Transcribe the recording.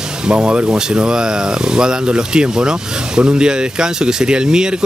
Vamos a ver cómo se nos va dando los tiempos, ¿no? Con un día de descanso que sería el miércoles.